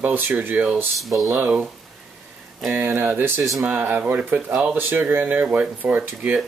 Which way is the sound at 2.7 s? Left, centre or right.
Right.